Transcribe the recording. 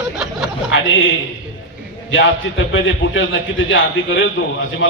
आणि जी आजची तब्येत आहे, पुढच्या नक्की त्याची अर्धी करेल तो, अशी मला.